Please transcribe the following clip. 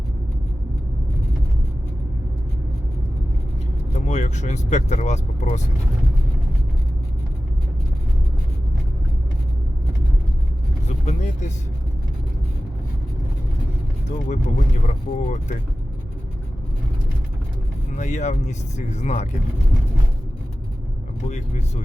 Тому якщо інспектор вас попросить зупинитись, то ви повинні враховувати наявність цих знаків або їх відсутність.